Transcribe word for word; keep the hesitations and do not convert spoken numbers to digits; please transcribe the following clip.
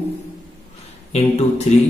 into three.